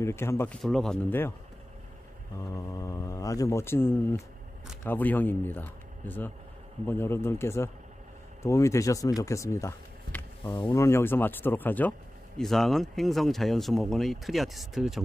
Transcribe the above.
이렇게 한 바퀴 둘러봤는데요. 아주 멋진 가브리형입니다. 그래서 한번 여러분들께서 도움이 되셨으면 좋겠습니다. 오늘은 여기서 마치도록 하죠. 이상은 횡성자연수목원의 트리아티스트 정.